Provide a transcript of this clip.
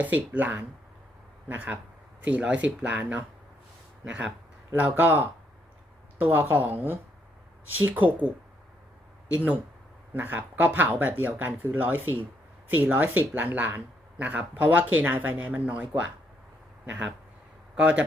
410 ล้าน นะครับ 410 ล้านเนาะ นะครับ แล้วก็ ตัวของ ชิโคกุ อินุนะครับ ก็เผาแบบเดียวกันคือ104 410 ล้านล้านนะครับ เพราะว่า K9 Finance มันน้อยกว่า นะครับ ก็จะ